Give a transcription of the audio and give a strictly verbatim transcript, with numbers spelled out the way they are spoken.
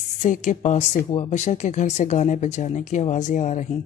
से के पास से हुआ। बशर के घर से गाने बजाने की आवाज़ें आ रही।